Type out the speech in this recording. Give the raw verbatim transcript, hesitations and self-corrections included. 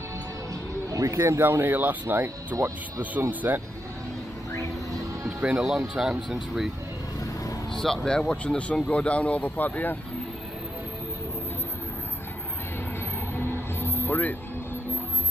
We came down here last night to watch the sunset. It's been a long time since we sat there watching the sun go down over Pattaya. But it